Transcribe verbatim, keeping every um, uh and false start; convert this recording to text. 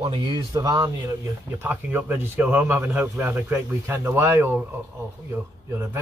Want to use the van, you know, you're, you're packing up ready to go home, having hopefully had a great weekend away, or, or, or your, your adventure.